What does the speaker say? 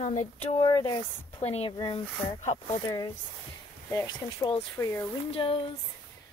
On the door, there's plenty of room for cup holders. There's controls for your windows.